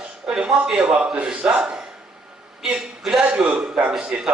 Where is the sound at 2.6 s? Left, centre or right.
Centre.